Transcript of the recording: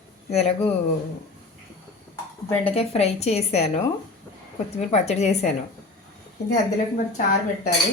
ఇది ఎలాగూ బెండకాయ ఫ్రై చేశాను, కొత్తిమీర పచ్చడి చేశాను. ఇది అందులోకి మరి చారు పెట్టాలి.